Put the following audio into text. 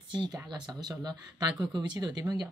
支架嘅手術啦，大概佢會知道點樣入。